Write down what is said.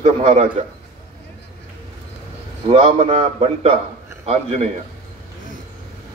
ಮಹಾರಾಜ, ರಾಮನ ಬಂಟ ಆಂಜನೇಯ.